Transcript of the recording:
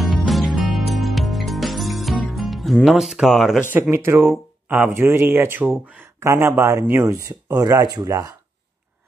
નમસ્કાર દર્શક મિત્રો, આપ જોઈ રહ્યા છો કાનાબાર ન્યૂઝ રાજુલા.